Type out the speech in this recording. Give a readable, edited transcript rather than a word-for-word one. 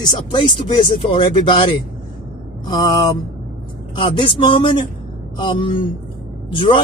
It's a place to visit for everybody. At this moment, I'm driving.